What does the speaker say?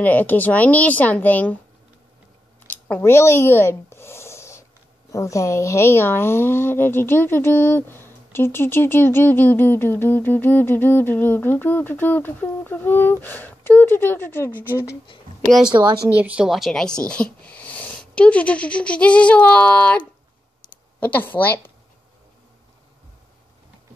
Okay, so I need something really good. Okay, hang on. You guys still watching? Yep, still watching. I see. This is so hard. What the flip?